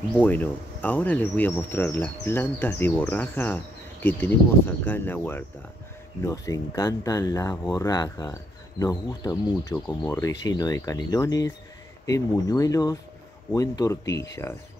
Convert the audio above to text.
Bueno, ahora les voy a mostrar las plantas de borraja que tenemos acá en la huerta. Nos encantan las borrajas, nos gustan mucho como relleno de canelones, en buñuelos o en tortillas.